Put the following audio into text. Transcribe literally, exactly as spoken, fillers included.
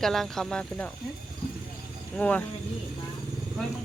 กำลังเข้ามาพี่น้อง งัว เคยมึง